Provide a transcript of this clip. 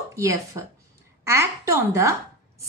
F act on the